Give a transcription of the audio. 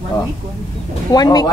One week.